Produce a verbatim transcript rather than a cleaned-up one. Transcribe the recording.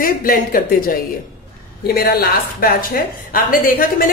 Blend करते जाइए। ये मेरा लास्ट बैच है। आपने देखा कि मैंने